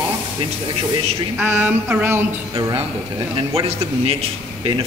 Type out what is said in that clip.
Into the actual airstream? Around. Around it, eh? Yeah. And what is the net benefit?